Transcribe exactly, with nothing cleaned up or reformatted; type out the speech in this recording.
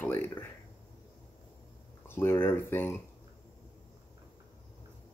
Later. Clear everything.